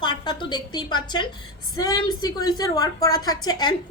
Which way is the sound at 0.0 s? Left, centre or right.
Centre.